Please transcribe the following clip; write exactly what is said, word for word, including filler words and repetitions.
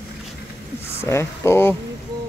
Certo.